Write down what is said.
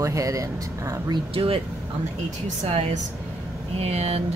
Go ahead and redo it on the A2 size, and